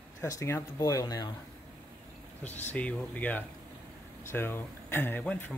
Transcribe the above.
Testing out the boil now, just to see what we got. So it went from